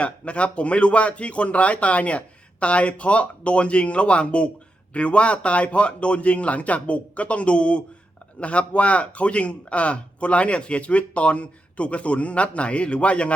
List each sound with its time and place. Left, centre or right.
0.0 s speech: left